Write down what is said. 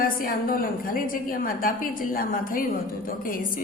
આંદોલન ખાલી જગ્યામાં તાપી જિલ્લામાં થયું હતું. તો કે ઈસવી.